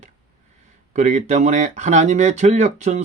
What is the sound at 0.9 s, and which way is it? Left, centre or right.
Speech, right.